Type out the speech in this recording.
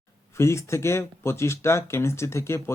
Physics থেকে 25টা, chemistry থেকে।